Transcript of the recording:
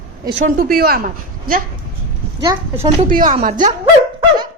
এই সন্টুপিও আমার, যা যা, এই সন্টুপিও আমার, যা।